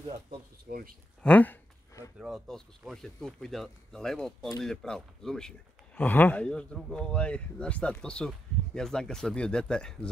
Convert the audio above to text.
Ide atomsko sklonište. A? To je trebalo atomsko sklonište, tu pa ide levo, pa onda ide pravo, razumeš me? Aha. A još drugo, znaš šta, to su, ja znam kad sam bio dete,